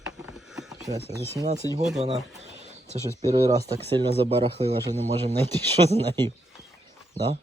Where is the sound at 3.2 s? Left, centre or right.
Centre.